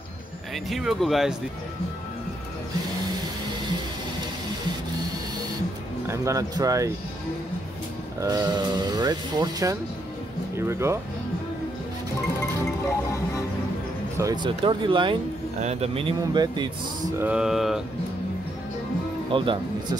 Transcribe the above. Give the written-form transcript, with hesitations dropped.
And here we go, guys. I'm gonna try Red Fortune. Here we go. So it's a 30 line and the minimum bet it's hold on, it's a